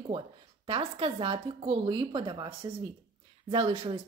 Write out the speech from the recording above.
Код та сказати, коли подавався звіт. Залишились.